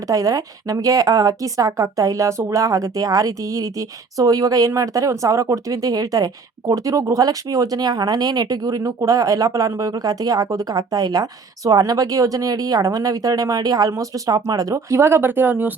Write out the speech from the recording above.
ಇದ್ದಾರೆ, ನಮಗೆ ಅಕ್ಕಿ ಸ್ಟಾಕ್ ಆಗ್ತಾ ಇಲ್ಲ, ಸೊ ಹುಳ ಆಗುತ್ತೆ, ಆ ರೀತಿ ಈ ರೀತಿ. ಸೊ ಇವಾಗ ಏನು ಮಾಡ್ತಾರೆ, 1,000 ಕೊಡ್ತೀವಿ ಅಂತ ಹೇಳ್ತಾರೆ. ಕೊಡ್ತಿರೋ ಗೃಹಲಕ್ಷ್ಮಿ ಯೋಜನೆಯ ಹಣನೇ ನೆಟ್ಟಿಗೆ ಇನ್ನೂ ಕೂಡ ಎಲ್ಲ ಫಲಾನುಭವಿಗಳ ಖಾತೆಗೆ ಹಾಕೋದಕ್ಕೆ ಆಗ್ತಾ ಇಲ್ಲ. ಸೊ ಅನ್ನಭಾಗ್ಯ ಯೋಜನೆಯಡಿ ಹಣವನ್ನು ವಿತರಣೆ ಮಾಡಿ ಆಲ್ಮೋಸ್ಟ್ ಸ್ಟಾಪ್ ಮಾಡಿದ್ರು. ಇವಾಗ ಬರ್ತಿರೋ ನ್ಯೂಸ್.